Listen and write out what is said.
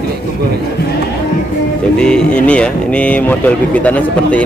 Jadi ini ya, ini model bibitannya seperti.